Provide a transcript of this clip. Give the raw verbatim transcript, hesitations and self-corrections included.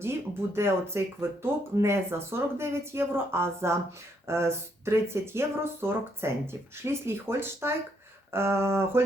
Буде оцей квиток не за сорок дев'ять євро, а за е, тридцять євро сорок центів. Шлісліх-Гольштайн.